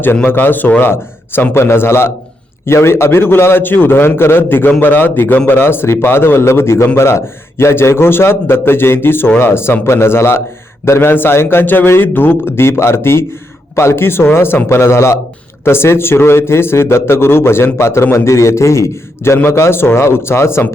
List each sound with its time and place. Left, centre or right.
0.0 s a man's voice: left